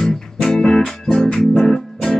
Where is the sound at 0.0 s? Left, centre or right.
Centre.